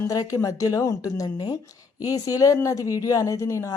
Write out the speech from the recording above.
ఆంధ్రాకి మధ్యలో ఉంటుందండి. ఈ సీలేరు నది వీడియో అనేది నేను.